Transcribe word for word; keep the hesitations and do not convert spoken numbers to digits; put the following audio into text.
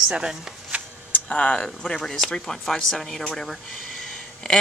seven, uh, whatever it is, three point five seven eight or whatever.